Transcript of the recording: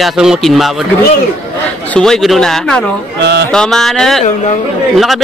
Asong ngo kinmabo. Suboi gíduna. To mane,